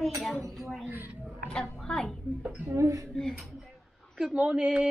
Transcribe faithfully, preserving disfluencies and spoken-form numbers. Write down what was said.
Yeah. Oh, hi. Good morning.